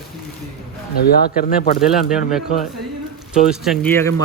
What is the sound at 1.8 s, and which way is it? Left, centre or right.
Speech, centre.